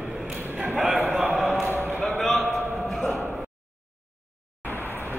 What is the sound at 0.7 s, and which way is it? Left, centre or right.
Speech, centre.